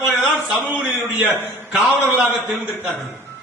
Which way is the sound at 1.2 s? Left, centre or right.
Centre.